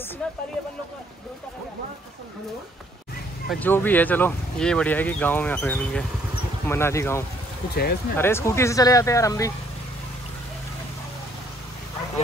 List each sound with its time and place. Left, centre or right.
0.2 s speech: centre
3.4 s speech: centre
7.7 s speech: left
8.2 s speech: centre